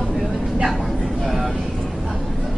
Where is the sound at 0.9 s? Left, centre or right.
Left.